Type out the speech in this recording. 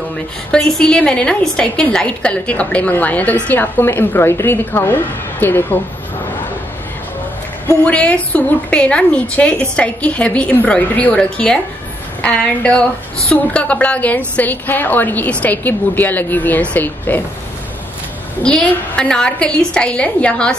में, तो इसीलिए मैंने ना इस टाइप के लाइट कलर के कपड़े मंगवाए हैं। तो इसलिए आपको मैं एम्ब्रॉयडरी दिखाऊं, ये देखो पूरे सूट पे ना नीचे इस टाइप की हैवी एम्ब्रॉयडरी हो रखी है। एंड सूट का कपड़ा अगेन सिल्क है और ये इस टाइप की बूटियां लगी हुई हैं सिल्क पे। ये अनारकली स्टाइल है, यहाँ।